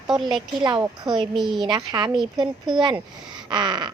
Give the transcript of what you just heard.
ต้นเล็กที่เราเคยมีนะคะ มีเพื่อนๆ